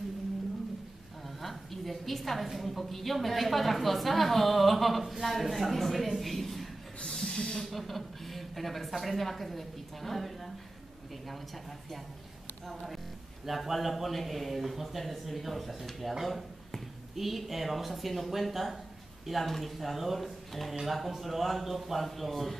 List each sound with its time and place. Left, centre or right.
1.4 s a woman's voice: centre
6.2 s a sound: centre
7.2 s hiss: left
7.5 s hiss: centre
7.8 s a woman's voice: centre
12.6 s music: centre
13.5 s a woman's voice: centre